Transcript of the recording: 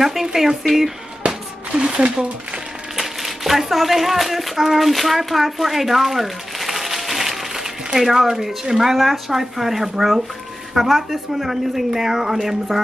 Nothing fancy, it's pretty simple. I saw they had this tripod for $1. $1, bitch. And my last tripod had broke. I bought this one that I'm using now on Amazon.